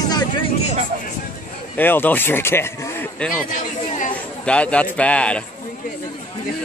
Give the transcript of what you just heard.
Drink it. Ew, don't drink it. Ew. That's bad.